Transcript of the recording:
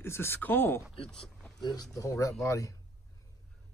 It's a skull. It's the whole rat body.